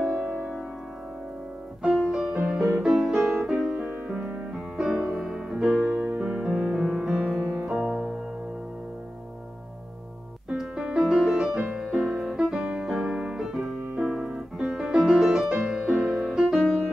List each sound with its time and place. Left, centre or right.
0.1 s music: centre
1.8 s music: centre
4.7 s music: centre
5.9 s music: right
10.6 s music: centre
13.0 s piano: centre
15.6 s music: centre